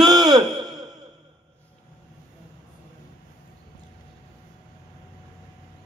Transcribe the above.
Good.